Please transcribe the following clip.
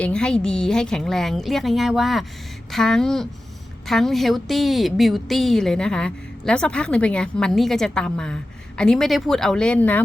องให้ดีให้แข็งแรง เรียกง่ายๆว่าทั้ง healthy beauty เลยนะคะ แล้วสักพักหนึ่งเป็นไง money ก็จะตามมา อันนี้ไม่ได้พูดเอาเล่นนะ